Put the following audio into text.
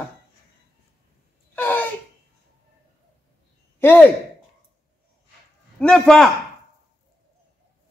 Hey! Ne fa.